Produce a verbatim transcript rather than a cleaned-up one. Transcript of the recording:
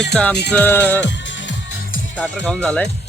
आमचं स्टार्टर खाऊन झालंय.